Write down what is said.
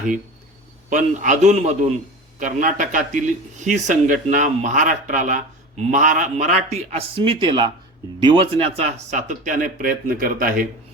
पण अधूनमधून कर्नाटकातील ही संघटना महाराष्ट्राला, मराठी अस्मितेला डिवचण्याचा सातत्याने प्रयत्न करत आहे.